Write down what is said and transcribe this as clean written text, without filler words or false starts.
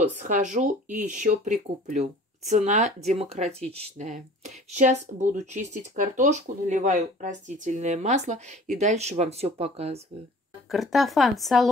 Схожу и еще прикуплю. Цена демократичная. Сейчас буду чистить картошку, наливаю растительное масло и дальше вам все показываю. Картофан.